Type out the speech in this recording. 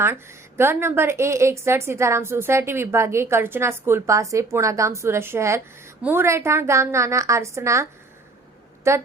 ઘર number A61, Sitaram society વિભાગે કરચના school પાસે, પૂણાગામ, સુરત શહેર. મૂળ રહેઠાણ ગામ નાના આરસણા.